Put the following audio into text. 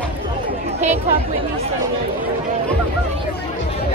Hancock Whitney Stadium, everybody.